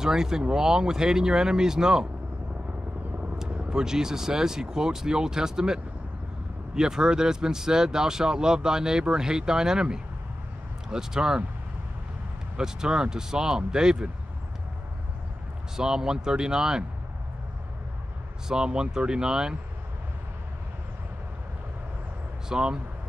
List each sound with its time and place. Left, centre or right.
0.0 s speech: centre
3.7 s speech: centre
12.5 s speech: centre
15.7 s speech: centre
18.5 s speech: centre
22.5 s speech: centre